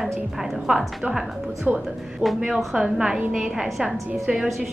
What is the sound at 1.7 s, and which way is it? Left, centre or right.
Speech, right.